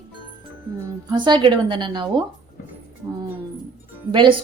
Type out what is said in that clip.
ಹೊಸ ಗಿಡವೊಂದನ್ನು ನಾವು.